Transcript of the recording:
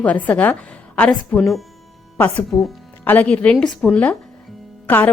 వరుసగా అర స్పూను పసుపు, అలాగే 2 స్పూన్ల కారం.